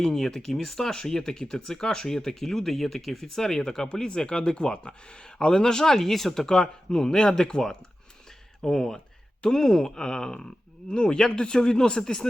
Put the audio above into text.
Є такі міста, що є такі ТЦК, що є такі люди, є такі офіцери, є така поліція, яка адекватна. Але, на жаль, є отака, ну, неадекватна. От. Тому, ну, як до цього відноситись, не